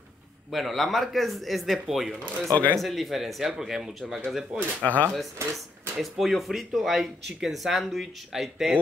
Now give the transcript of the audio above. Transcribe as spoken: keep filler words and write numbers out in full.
Bueno, la marca es, es de pollo, ¿no? Ese Ok. no es el diferencial porque hay muchas marcas de pollo. Ajá. Entonces, es, es pollo frito, hay chicken sandwich, hay tenders.